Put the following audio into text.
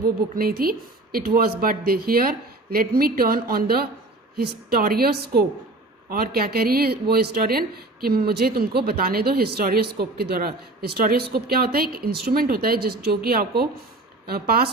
वो बुक नहीं थी। It was, but here let me turn on the historioscope. और क्या कह रही है वो हिस्टोरियन कि मुझे तुमको बताने दो हिस्टोरियोस्कोप के द्वारा। हिस्टोरियोस्कोप क्या होता है? एक इंस्ट्रूमेंट होता है जो कि आपको पास्ट।